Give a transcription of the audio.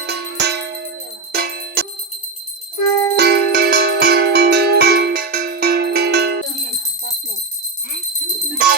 (no speech)